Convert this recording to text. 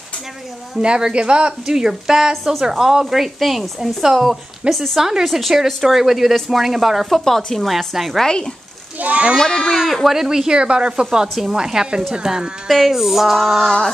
Never give up. Never give up. Do your best. Those are all great things. And so Mrs. Saunders had shared a story with you this morning about our football team last night, right? Yeah. And what did we hear about our football team? What happened to them? They lost.